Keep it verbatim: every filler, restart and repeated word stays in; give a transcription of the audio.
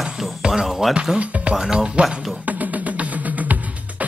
Guanajuato, Guanajuato.